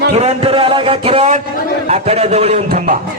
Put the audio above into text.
किरण तरी आला का? किरण आखाड्याजवळ येऊन थांबा.